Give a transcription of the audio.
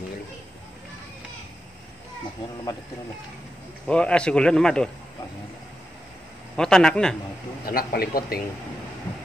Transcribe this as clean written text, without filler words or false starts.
Oh, sikul no madu. Oh, tanak nah. Tanak paling penting.